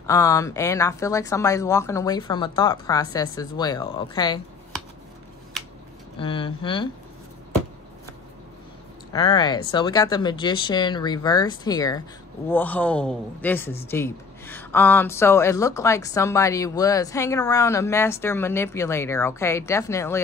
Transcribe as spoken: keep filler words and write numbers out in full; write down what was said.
Um, and I feel like somebody's walking away from a thought process as well, okay? Mm-hmm. All right, so we got the Magician reversed here. Whoa, this is deep. Um, so it looked like somebody was hanging around a master manipulator, okay? Definitely.